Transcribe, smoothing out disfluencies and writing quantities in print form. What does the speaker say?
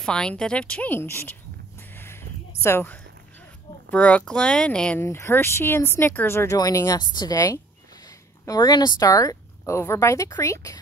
Find that have changed. So Brooklyn and Hershey and Snickers are joining us today. And we're going to start over by the creek.